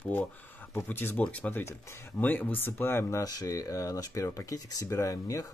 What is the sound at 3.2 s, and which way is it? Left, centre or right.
Speech, left.